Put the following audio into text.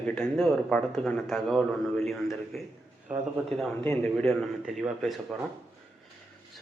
கிட்டேருந்து ஒரு படத்துக்கான தகவல் ஒன்று வெளியே வந்திருக்கு. ஸோ அதை பற்றி தான் வந்து இந்த வீடியோவில் நம்ம தெளிவாக பேச போகிறோம்.